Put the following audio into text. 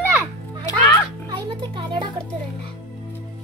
അയിമത്തെ കരടൊക്കെ എടുത്തിടണ്ടേ.